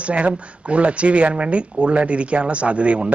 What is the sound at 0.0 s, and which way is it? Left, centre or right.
A man's voice, right.